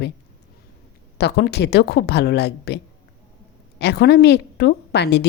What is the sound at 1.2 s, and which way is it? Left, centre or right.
A woman's voice, left.